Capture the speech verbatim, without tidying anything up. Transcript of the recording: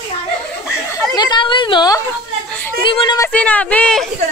May towel mo? Hindi mo naman sinabi.